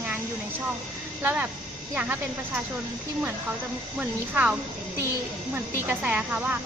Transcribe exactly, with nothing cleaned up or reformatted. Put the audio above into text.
งานอยู่ในช่อง แล้วแบบอย่างถ้าเป็นประชาชนที่เหมือนเขาจะเหมือนมีข่าวตีเหมือนตีกระแสค่ะว่า